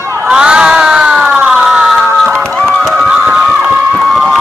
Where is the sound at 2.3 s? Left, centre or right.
Right.